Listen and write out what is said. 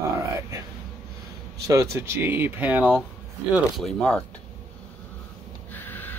All right. So it's a GE panel, beautifully marked.